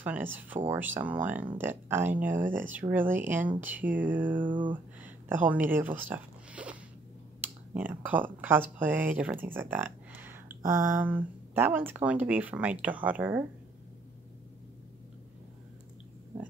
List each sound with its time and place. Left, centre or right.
0.0 s speech: centre
4.5 s a sound: right
5.0 s speech: centre